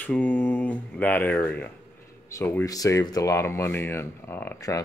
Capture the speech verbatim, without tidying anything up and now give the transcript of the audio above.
To that area. So we've saved a lot of money in uh, transportation.